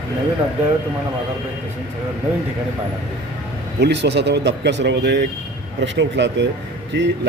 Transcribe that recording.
नवीन अध्याय तुम्हाला बाजारपेठ स्टेशन सगळं नवीन ठिकाणी पाहायला मिळेल. पोलीस वसाहतामध्ये दबक्या स्वरामध्ये एक प्रश्न उठला जातोय की.